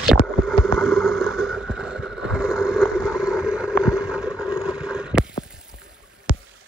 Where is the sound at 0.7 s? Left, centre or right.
Centre.